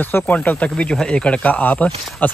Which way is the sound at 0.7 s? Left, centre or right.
Centre.